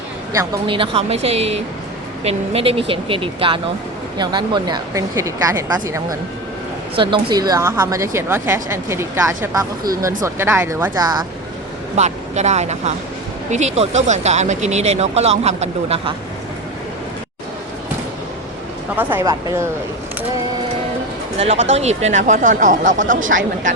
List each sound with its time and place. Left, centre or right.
0.3 s a woman's voice: centre
11.9 s speech: right
18.9 s a woman's voice: centre
21.3 s speech: right